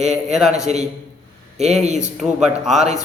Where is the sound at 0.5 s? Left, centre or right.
Right.